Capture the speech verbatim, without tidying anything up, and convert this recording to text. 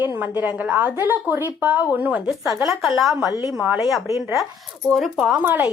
மந்திரங்கள். அதில் குறிப்பாக ஒன்று வந்து சகலகலா மல்லி மாலை அப்படின்ற ஒரு பாமாலை.